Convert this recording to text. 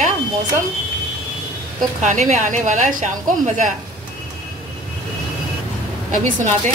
मौसम, तो खाने में आने वाला है शाम को मज़ा। अभी सुनाते हैं।